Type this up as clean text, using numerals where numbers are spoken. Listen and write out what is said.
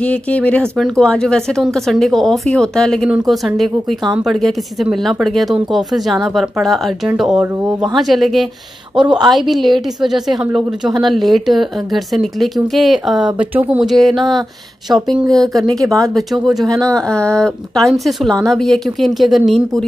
ये कि मेरे हस्बैंड को आज, वैसे तो उनका संडे को ऑफ ही होता है, लेकिन उनको संडे को कोई काम पड़ गया, किसी से मिलना पड़ गया, तो उनको ऑफिस जाना पड़ा अर्जेंट और वो वहाँ चले गए और वो आए भी लेट। इस वजह से हम लोग जो है ना लेट घर से निकले, क्योंकि बच्चों को मुझे ना शॉपिंग करने के बाद बच्चों को जो है ना टाइम से सुलाना भी है, क्योंकि इनकी अगर नींद पूरी।